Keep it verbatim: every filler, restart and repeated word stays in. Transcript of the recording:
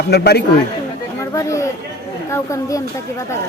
আপনার বাড়ি কই? আমার বাড়ি কাউকান্দি, আমি থাকি বাদাঘাট।